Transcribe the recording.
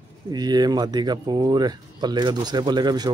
ये मादी का पूरे पल्ले का, दूसरे पल्ले का भी शौक।